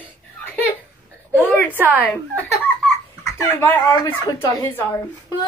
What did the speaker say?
One more time. Dude, my arm was hooked on his arm.